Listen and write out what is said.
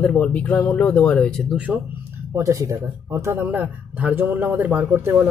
বিক্রয় মূল্যও দেওয়া রয়েছে 285 টাকা। অর্থাৎ আমরা ধার্য মূল্য আমাদের বার করতে বলা।